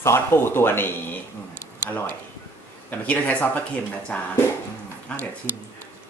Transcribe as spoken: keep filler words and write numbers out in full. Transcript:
ซอสปูตัวนี้อืมอร่อย แต่เมื่อกี้เราใช้ซอสปลาเค็มนะจ๊ะอืมอ่ะเดี๋ยวชิม